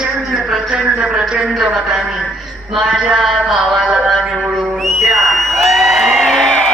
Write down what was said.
प्रचंड प्रचंड प्रचंड मतांनी माझ्या भावाला निवडून द्या.